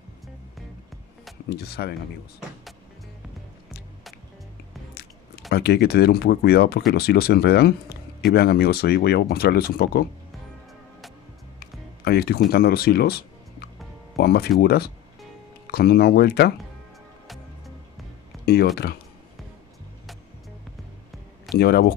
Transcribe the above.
Ya saben, amigos. Aquí hay que tener un poco de cuidado porque los hilos se enredan. Y vean, amigos, ahí voy a mostrarles un poco. Ahí estoy juntando los hilos o ambas figuras con una vuelta y otra. Y ahora busco.